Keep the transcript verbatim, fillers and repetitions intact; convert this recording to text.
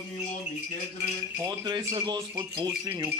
Милом и кедре. Потряса Господь пустыню.